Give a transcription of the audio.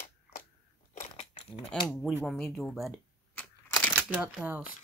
And what do you want me to do about it? Get out the house.